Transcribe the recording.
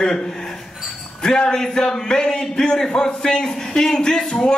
There is a many beautiful things in this world.